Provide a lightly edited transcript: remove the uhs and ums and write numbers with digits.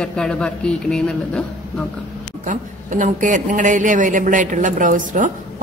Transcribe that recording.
Card work ചെയ്യിക്കണേന്നുള്ളത് നോക്കാം. അപ്പം നമുക്ക് നിങ്ങളുടെ കയ്യിൽ അവൈലബിൾ ആയിട്ടുള്ള ബ്രൗസറോ.